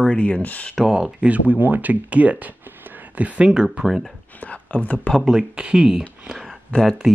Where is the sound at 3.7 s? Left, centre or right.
Centre.